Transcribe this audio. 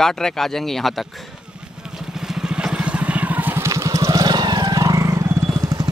4 track आ जाएंगे यहाँ तक।